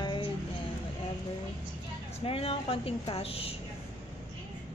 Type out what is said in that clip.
And whatever. Tapos meron akong konting cash.